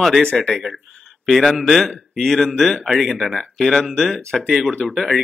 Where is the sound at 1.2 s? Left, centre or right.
Centre.